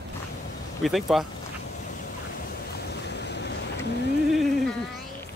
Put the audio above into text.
What do you think, Pa?